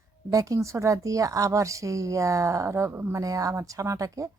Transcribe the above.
Baking soda দিয়ে আবার সেই মানে আমার ছানাটাকে।